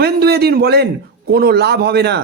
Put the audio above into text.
শুভেন্দু এদিন বলেন, কোনো লাভ হবে না।